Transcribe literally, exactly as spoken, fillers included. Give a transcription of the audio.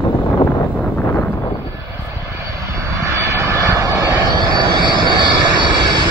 (no speech)